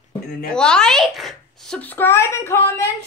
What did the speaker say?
In the next. Like, subscribe, and comment.